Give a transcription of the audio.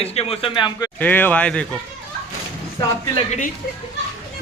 इसके मौसम में हमको हे भाई, देखो. सांप की लकड़ी.